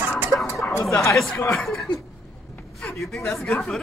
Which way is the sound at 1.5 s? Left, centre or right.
Centre.